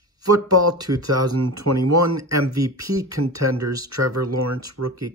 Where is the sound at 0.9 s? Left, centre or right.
Right.